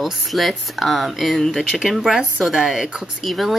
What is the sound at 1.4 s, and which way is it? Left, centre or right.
Speech, centre.